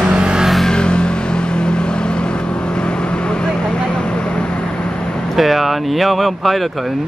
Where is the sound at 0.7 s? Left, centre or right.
Left.